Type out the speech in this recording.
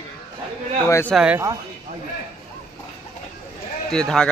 तो ऐसा है, तो ये धागा।